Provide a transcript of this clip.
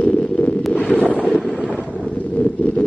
(no speech)